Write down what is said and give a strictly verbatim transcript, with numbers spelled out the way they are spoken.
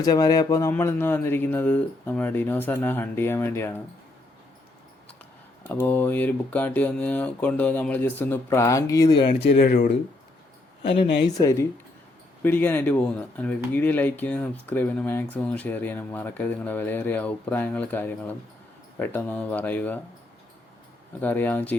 മച്ചാന്മാരെ, അപ്പോൾ നമ്മളിന്ന് വന്നിരിക്കുന്നത് നമ്മുടെ ഡിനോസറിനെ ഹണ്ട് ചെയ്യാൻ വേണ്ടിയാണ്. അപ്പോൾ ഈ ഒരു ബുക്കാട്ടി വന്ന് കൊണ്ടുവന്ന് നമ്മൾ ജസ്റ്റ് ഒന്ന് പ്രാങ്ക് ചെയ്ത് കാണിച്ചു തരാനോട് അതിന് നൈസായിട്ട് പിടിക്കാനായിട്ട് പോകുന്നത്. അതിന് വീഡിയോ ലൈക്ക് ചെയ്യാനും സബ്സ്ക്രൈബ് ചെയ്യാനും മാക്സിമം ഷെയർ ചെയ്യാനും മറക്കരുത്. നിങ്ങളുടെ വിലയേറിയ അഭിപ്രായങ്ങളും കാര്യങ്ങളും പെട്ടെന്നൊന്ന് പറയുക. ഒക്കെ അറിയാവുന്ന.